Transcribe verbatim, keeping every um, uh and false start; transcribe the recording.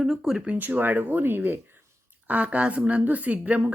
కురిపించువాడువు నీవే. ఆకాశమునందు శీఘ్రముగా.